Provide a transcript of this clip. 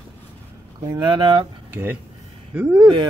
Clean that up. Okay. The